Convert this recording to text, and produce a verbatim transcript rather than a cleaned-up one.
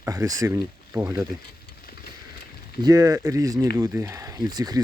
Агресивні погляди. Є різні люди, і в цих різних